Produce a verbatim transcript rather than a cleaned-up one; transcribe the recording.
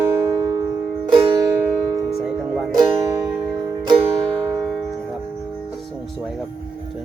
สงสัยกลางวันครับ นี่ครับ ทรงสวยครับสวย